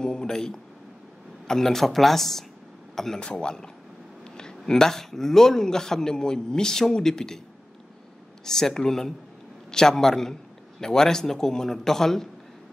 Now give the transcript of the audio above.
Moomu day am nañ fa place, am nañ fa wàll, ndax loolu nga xam ne mooy mission wu député, seetlu nañ, càmbar nañ ne warees na ko mën a doxal.